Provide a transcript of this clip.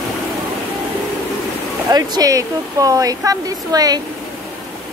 옳지, good boy. Come this way.